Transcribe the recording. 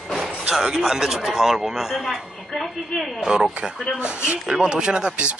자, 여기 반대쪽도 강을 보면 요렇게 일본 도시는 다 비슷.